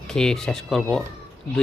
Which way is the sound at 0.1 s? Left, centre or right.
Centre.